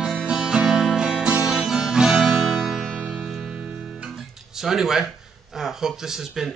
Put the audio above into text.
So anyway, I hope this has been